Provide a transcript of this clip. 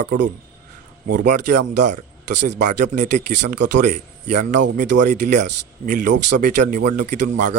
कडून मुरबाडचे आमदार तसेच भाजप नेते किसन कथोरे यांना उमेदवारी दिल्यास मी लोकसभेच्या निवडणुकीतून माघार.